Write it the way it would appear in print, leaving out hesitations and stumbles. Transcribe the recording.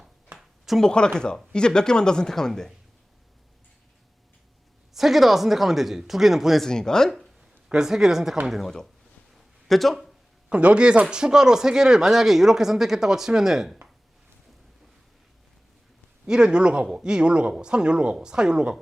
중복 허락해서 이제 몇 개만 더 선택하면 돼? 세 개 다 선택하면 되지. 두 개는 보냈으니까. 그래서 세 개를 선택하면 되는 거죠. 됐죠? 그럼 여기에서 추가로 세 개를 만약에 이렇게 선택했다고 치면은 1은 여기로 가고 2 여기로 가고 3 여기로 가고 4 여기로 가고.